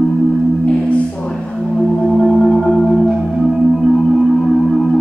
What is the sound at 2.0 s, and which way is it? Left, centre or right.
Marimba, centre.